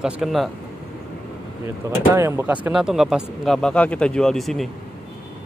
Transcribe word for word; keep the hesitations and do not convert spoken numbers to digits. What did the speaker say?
Bekas kena gitu. Karena yang bekas kena tuh nggak pas nggak bakal kita jual di sini.